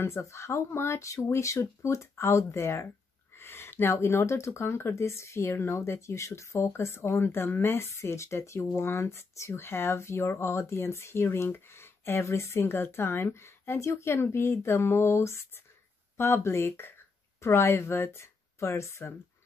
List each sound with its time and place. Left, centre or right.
0.0 s speech: left